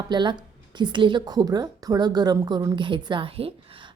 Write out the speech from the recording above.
आपल्याला खिसलेलं खोबरं थोडं गरम करून घ्यायचं आहे.